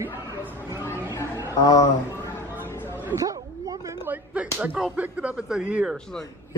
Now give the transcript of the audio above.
That woman, like, that girl picked it up and said, here. She's like,